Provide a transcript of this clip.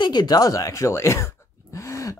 think it does, actually.